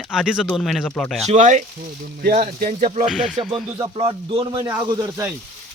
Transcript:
आधीचा 2 महिन्याचा प्लॉट आहे. शिवाय त्यांच्या प्लॉटपेक्षा बंधूचा प्लॉट 2 महिने अगोदरचा आहे.